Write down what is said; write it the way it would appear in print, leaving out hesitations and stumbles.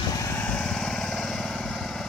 (no speech)